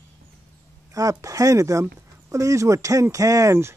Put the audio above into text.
I painted them, but these were tin cans.